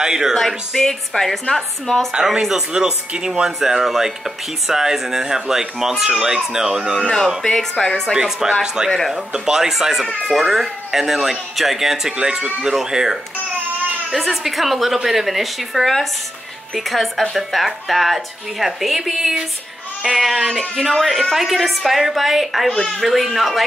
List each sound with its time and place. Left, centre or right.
0.0 s speech: centre
0.4 s a woman's voice: centre
2.1 s speech: centre
7.5 s a woman's voice: centre
8.1 s speech: centre